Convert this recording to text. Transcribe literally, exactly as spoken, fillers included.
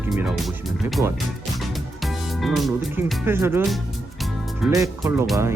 느낌이라고 보시면 될 것 같아요. 물론 로드킹 스페셜은 블랙 컬러가.